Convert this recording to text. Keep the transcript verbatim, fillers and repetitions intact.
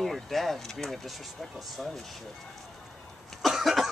Your dad being a disrespectful son and shit.